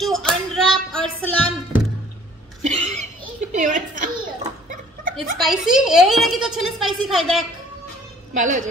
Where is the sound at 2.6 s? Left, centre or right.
Right.